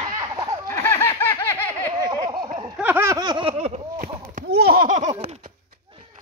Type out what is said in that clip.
Whoa!